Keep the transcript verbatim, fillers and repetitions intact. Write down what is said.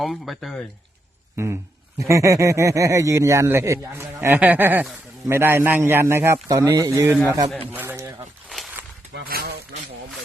อมใบเตย อืม ยืนยันเลย ยืนยันนะครับ ไม่ได้นั่งยันนะครับ ตอนนี้ยืนแล้วครับ เนี่ยมันอย่างเงี้ยครับมะพร้าวน้ำหอมใบ